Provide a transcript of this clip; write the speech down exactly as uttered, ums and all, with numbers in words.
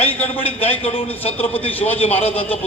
घाई गडबडीत घाई गडबडीत छत्रपती शिवाजी महाराजांचा.